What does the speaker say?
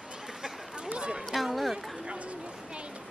Oh, look.